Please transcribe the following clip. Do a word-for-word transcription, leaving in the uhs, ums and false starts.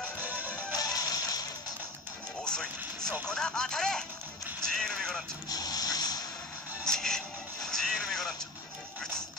遅い。そこだ、当たれ。ジーエヌメガランチャ。撃つ。ジーエヌメガランチャ。撃つ。